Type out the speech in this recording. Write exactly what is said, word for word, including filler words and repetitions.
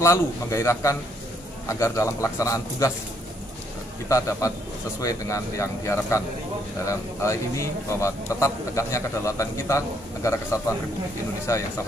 Selalu menggairahkan agar dalam pelaksanaan tugas kita dapat sesuai dengan yang diharapkan. Dalam hal ini bahwa tetap tegaknya kedaulatan kita, Negara Kesatuan Republik Indonesia yang sama.